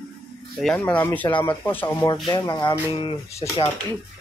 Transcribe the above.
So yan, maraming salamat po sa umorder ng aming sa Shopee.